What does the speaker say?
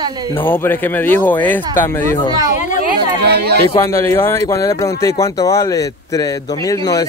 No, pero es que me dijo esta, me dijo. Y cuando le pregunté, ¿cuánto vale? 2.900.